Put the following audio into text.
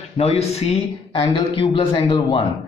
Now you see angle Q plus angle 1.